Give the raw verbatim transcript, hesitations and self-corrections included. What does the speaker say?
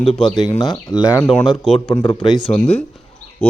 வந்து பார்த்தீங்கன்னா land owner code பண்ணுற ப்ரைஸ் வந்து.